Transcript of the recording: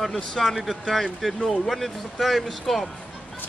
Understanding the time. They know when the time is come.